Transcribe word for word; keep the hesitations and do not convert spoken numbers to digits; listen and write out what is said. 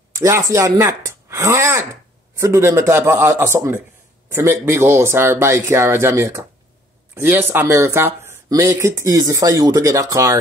You have to not hard to do them type of, of something there. To make big house or buy car in Jamaica. Yes, America make it easy for you to get a car.